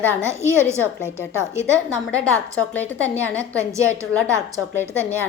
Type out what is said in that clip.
അതാണ് ഈ ഒരു ചോക്ലേറ്റ് കേട്ടോ. ഇത് നമ്മുടെ ഡാർക്ക് ചോക്ലേറ്റ് തന്നെയാണ്, ക്രഞ്ചി ആയിട്ടുള്ള ഡാർക്ക് ചോക്ലേറ്റ് തന്നെയാണ്.